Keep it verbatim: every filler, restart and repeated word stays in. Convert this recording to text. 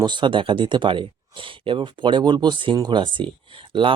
সমস্যা দেখা দিতে পারে। এবার পরে বলবো সিংহ রাশি। লাভ।